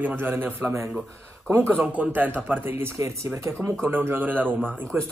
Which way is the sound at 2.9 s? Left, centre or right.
Right.